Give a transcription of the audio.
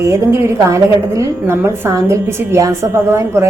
ഏതെങ്കിലും ഒരു കാലഘട്ടത്തിൽ നമ്മൾ സാങ്കല്പിച്ച് വ്യാസഭഗവാൻ കുറെ